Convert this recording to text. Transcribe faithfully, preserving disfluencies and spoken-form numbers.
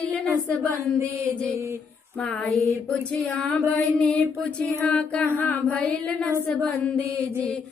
नसबंदी जी। माई पुछिया बहनी पुछिया कहाँ भइल नसबंदी जी।